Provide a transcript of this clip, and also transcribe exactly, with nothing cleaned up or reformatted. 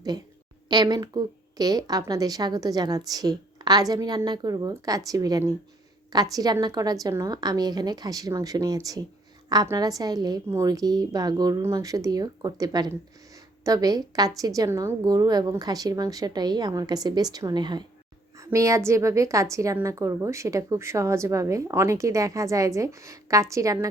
M N কুককে আপনাদের স্বাগত জানাচ্ছি। আজ আমি রান্না করব কাচ্চি বিরিয়ানি। কাচ্চি রান্না করার জন্য আমি এখানে খাসির মাংস নিয়েছি। আপনারা চাইলে মুরগি বা গরুর মাংস দিয়েও করতে পারেন, তবে কাচ্চির জন্য গরু এবং খাসির মাংসটাই আমার কাছে বেস্ট মনে হয়। আমি আজ যেভাবে কাচ্চি রান্না করব সেটা খুব সহজভাবে। অনেকেই দেখা যায় যে কাচ্চি রান্না